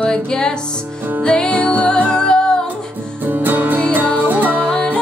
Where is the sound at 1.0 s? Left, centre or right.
Right.